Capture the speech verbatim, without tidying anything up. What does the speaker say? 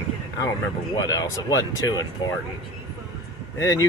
I don't remember what else. It wasn't too important. And you